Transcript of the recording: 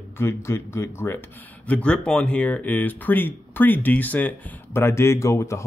Good, good, good grip. The grip on here is pretty, pretty decent, but I did go with the